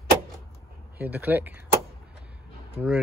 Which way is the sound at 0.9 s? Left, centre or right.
Centre.